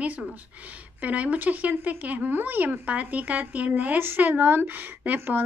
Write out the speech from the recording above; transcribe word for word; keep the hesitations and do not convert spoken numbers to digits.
Mismos. Pero hay mucha gente que es muy empática, tiene ese don de poder.